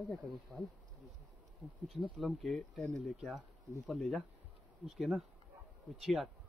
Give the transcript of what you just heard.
क्या करो पाल, तू कुछ ना प्लम के टहने लेके आ, ऊपर ले जा, उसके ना कोई 6-8।